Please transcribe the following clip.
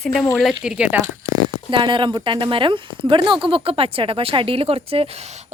ഇതിന്റെ മുകളിൽ എത്തിയിരിക്കട്ടോ. ഇതാണ് റംബുട്ടാന്റെ മരം. ഇവിടെ നോക്കുമ്പോൾ ഒക്കെ പച്ചട്ടോ, പക്ഷെ അടിയിൽ കുറച്ച്